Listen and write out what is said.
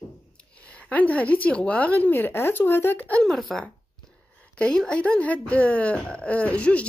عندها les tiroirs، المرآة، وهذاك المرفع. كاين أيضا هاد جوج.